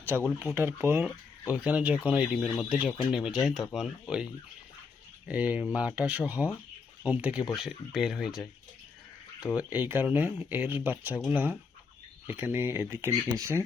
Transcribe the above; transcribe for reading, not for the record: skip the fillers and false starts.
বাচ্চাগুলো ফোটার পর ওইখানে যখন ওই ডিমের মধ্যে যখন নেমে যায় তখন ওই মাটা সহ ওম থেকে বসে বের হয়ে যায়। তো এই কারণে এর বাচ্চাগুলা এখানে এদিকে নিয়ে এসে।